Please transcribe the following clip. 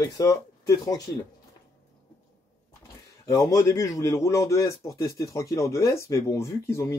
Avec ça, t'es tranquille. Alors moi au début je voulais le rouler en 2S pour tester tranquille en 2S, mais bon, vu qu'ils ont mis